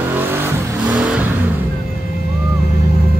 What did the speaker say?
(no speech)